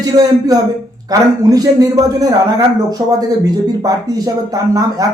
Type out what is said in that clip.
ছিল এমপি হবে, কারণ 19-এর নির্বাচনে রানাঘাট লোকসভা থেকে বিজেপির প্রার্থী হিসাবে তার নাম।